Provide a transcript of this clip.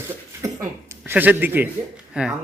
শেষের দিকে। হ্যাঁ।